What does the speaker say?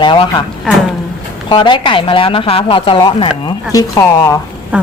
แล้วอะค่ะ พอได้ไก่มาแล้วนะคะ เราจะเลาะหนังที่คอ